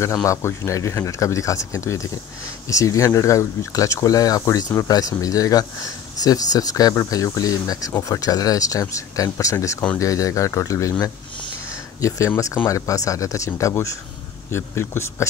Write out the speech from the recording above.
अगर हम आपको यूनाइटेड 100 का भी दिखा सकें तो ये देखें, ये CD 100 का क्लच खोला है, आपको रीजनेबल प्राइस में मिल जाएगा। सिर्फ सब्सक्राइबर भाइयों के लिए मैक्स ऑफर चल रहा है इस टाइम, 10% डिस्काउंट दिया जाएगा टोटल बिल में। ये फेमस का हमारे पास आ रहा था चिमटा बुश, ये बिल्कुल स्पेशल।